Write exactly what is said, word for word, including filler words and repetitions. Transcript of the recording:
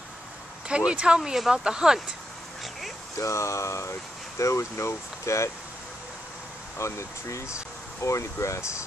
What? Can you tell me about the hunt? Uh, there was no cat on the trees or in the grass.